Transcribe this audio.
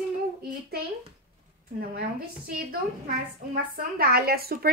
Próximo item, não é um vestido, mas uma sandália super